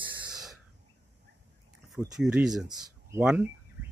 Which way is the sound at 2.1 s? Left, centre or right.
Centre.